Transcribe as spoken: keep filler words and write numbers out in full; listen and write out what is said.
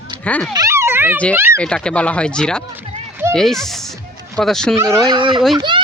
হ্যাঁ, এই যে এটাকে বলা হয় জিরাফ। এই কত সুন্দর, ওই ওই ওই।